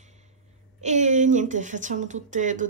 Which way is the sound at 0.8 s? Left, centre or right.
Right.